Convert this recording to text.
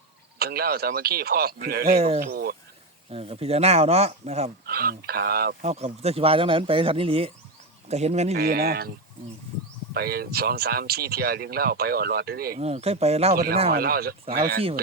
ถึงเล่าสามัคคีพร้อมเลย เออ เลขของปู่ เออก็พิจารณาเอาเนาะนะครับ ครับ เฮากับจะสิว่าจังไดมันไปสัตว์อีหลีก็เห็นแม่นอีหลีนะ แม่น อืม ไปสองสามสี่เที่ยถึงเล่าไปออดรอดเด้ เออเคยไปเล่าพัฒนา เล่า สาวซี่